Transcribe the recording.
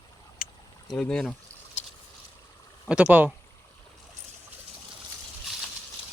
Ilog na yan oh. Ito pa oh.